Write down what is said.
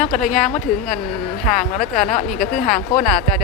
ก็ได้ย่างมาถึงอันห้างแล้วนะจ๊ะเนาะนี่ก็คือห้างโคนาจ้ะ